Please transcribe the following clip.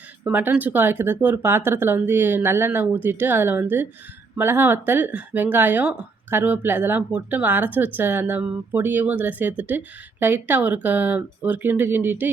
இப்போ மட்டன் சுக்கா வைக்கிறதுக்கு ஒரு பாத்திரத்தில் வந்து நல்லெண்ணெய் ஊற்றிட்டு அதில் வந்து மிளகா வத்தல், வெங்காயம், கருவேப்பிலை இதெல்லாம் போட்டு அரைச்சி வச்ச அந்த பொடியவும் அதில் சேர்த்துட்டு லைட்டாக ஒரு கிண்டு கிண்டிட்டு.